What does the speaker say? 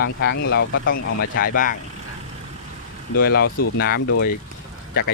บางครั้งเราก็ต้องเอามาใช้บ้าง โดยเราสูบน้ำโดย จักร